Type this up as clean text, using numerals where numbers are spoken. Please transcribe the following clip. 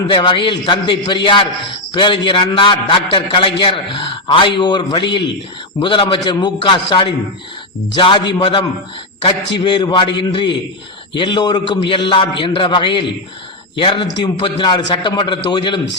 அந்த வகையில் தந்தை பெரியார், பேரறிஞர் அண்ணா, டாக்டர் கலைஞர் ஆகியோர் வழியில் முதலமைச்சர் மு.க. ஸ்டாலின் ஜாதி, மதம், கட்சி வேறுபாடு இன்றி எல்லோருக்கும் எல்லாம் என்ற வகையில் 234 சட்டமன்ற தொகுதியிலும்.